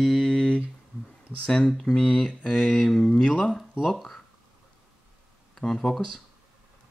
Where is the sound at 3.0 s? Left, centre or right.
Left.